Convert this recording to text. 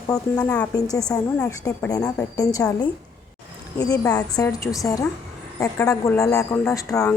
పోతుందని ఆపించేశాను. నెక్స్ట్ ఎప్పుడైనా పెట్టించాలి. ఇది బ్యాక్ సైడ్ చూసారా, ఎక్కడ గుల్ల లేకుండా స్ట్రాంగ్.